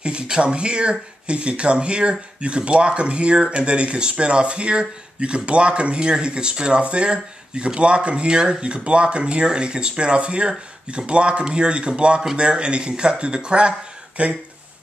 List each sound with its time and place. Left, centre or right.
0.0 s speech: right